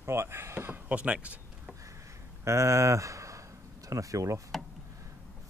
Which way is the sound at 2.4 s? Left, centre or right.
Right.